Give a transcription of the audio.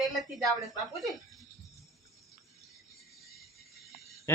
પહેલેથી જ આવડે છે બાપુજી.